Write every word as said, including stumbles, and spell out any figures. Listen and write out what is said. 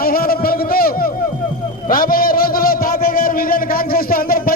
ఆహ్వానం పలుకుతూ రాబోయే రోజుల్లో తాతయ్య గారి విజయాన్ని కాంక్షిస్తూ అందరూ.